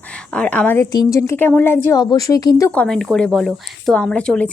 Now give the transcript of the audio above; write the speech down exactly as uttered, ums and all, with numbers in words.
আর আমাদের তিনজনকে কেমন লাগছে অবশ্যই কিন্তু কমেন্ট করে বলো। তো আমরা চলে।